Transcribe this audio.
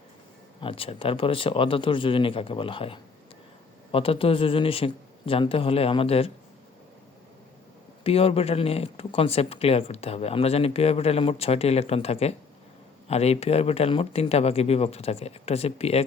আচ্ছা, তারপর হচ্ছে অধাতুর যোজনী কাকে বলা হয়? অধাতুর যোজনী জানতে হলে আমাদের পি অরবিটাল নিয়ে একটু কনসেপ্ট ক্লিয়ার করতে হবে। আমরা জানি পি অরবিটালে মোট 6টি ইলেকট্রন থাকে, আর এই পি অরবিটাল মোট তিনটা ভাগে বিভক্ত থাকে। একটা হচ্ছে px।